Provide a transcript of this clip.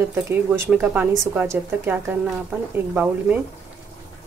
जब तक ये गोश्त में का पानी सूखा, जब तक क्या करना, अपन एक बाउल में।